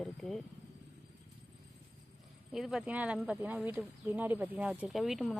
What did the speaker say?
இருக்குது. இது பார்த்திங்கன்னா எல்லாமே பார்த்திங்கன்னா வீட்டு பின்னாடி பார்த்திங்கன்னா வச்சுருக்கேன். வீட்டு முன்னாடி.